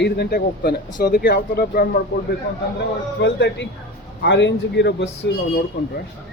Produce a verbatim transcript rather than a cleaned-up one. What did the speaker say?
ಐದು ಗಂಟೆಗೆ ಹೋಗ್ತಾನೆ. ಸೊ ಅದಕ್ಕೆ ಯಾವ ಥರ ಪ್ಲ್ಯಾನ್ ಮಾಡ್ಕೊಳ್ಬೇಕು ಅಂತಂದರೆ, ಒಂದು ಟ್ವೆಲ್ ತರ್ಟಿ ಆ ರೇಂಜಿಗಿರೋ ಬಸ್ಸು ನಾವು ನೋಡಿಕೊಂಡ್ರೆ.